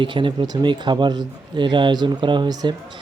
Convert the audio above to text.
এখানে প্রথমেই খাবারের আয়োজন করা হয়েছে।